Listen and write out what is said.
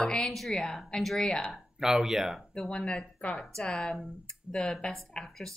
Andrea. Oh, yeah. The one that got the Best Actress.